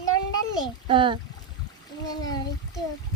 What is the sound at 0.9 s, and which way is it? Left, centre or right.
Speech, centre.